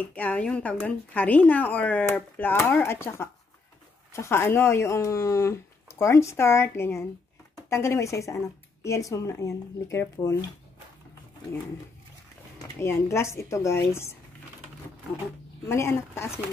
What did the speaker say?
Yung tawag doon, harina or flour, at saka ano, yung cornstarch, ganyan. Tanggalin mo isa-isa, anak. Ialis mo muna, ayan. Be careful. Ayan. Ayan, glass ito, guys. Oo. Mali, anak, taas mo.